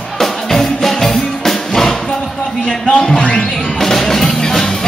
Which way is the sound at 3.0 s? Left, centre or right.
Left.